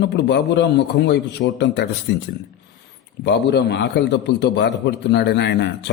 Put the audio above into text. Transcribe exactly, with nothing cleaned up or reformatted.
బాబురాం ముఖం వైపు చూడటం తటస్థించింది. బాబురాం ఆకలి దప్పులతో బాధపడుతున్నాడని ఆయన.